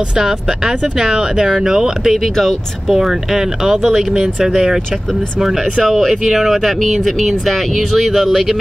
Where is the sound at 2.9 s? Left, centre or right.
Centre.